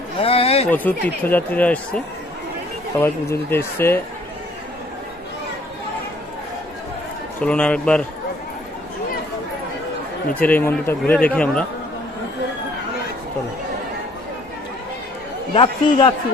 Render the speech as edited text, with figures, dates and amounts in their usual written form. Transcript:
প্রচুর তীর্থযাত্রীরা এসছে, সবাই পুজো দিতে এসছে। চলুন আর একবার নিচের এই মন্দিরটা ঘুরে দেখি আমরা। চলো যাচ্ছি যাচ্ছি।